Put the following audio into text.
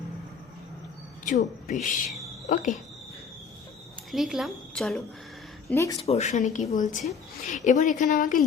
24। ওকে, লিখলাম। চলো নেক্সট পোর্শনে কি বলছে। এবার এখানে আমাকে।